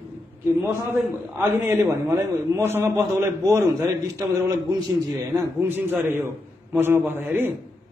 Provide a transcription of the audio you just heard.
कि मसँग चाहिँ अघि नै यसले भने मलाई, मसँग बस्दा उसलाई बोर हुन्छ अरे, डिस्टर्ब हुन्छ, उसलाई गुम्सिन्छ अरे होइन, गुम्सिन्छ अरे यो मसँग बस्दाखेरि।